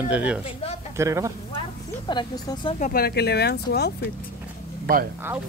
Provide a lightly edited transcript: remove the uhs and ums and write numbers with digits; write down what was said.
De Dios. ¿Quiere grabar? Sí, para que usted salga, para que le vean su outfit. Vaya.